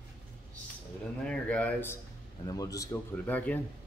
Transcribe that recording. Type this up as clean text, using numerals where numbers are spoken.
Set it in there, guys. And then we'll just go put it back in.